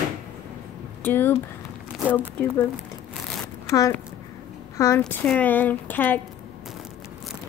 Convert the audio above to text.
Doob, Doob, Doob, Hunter and Cat.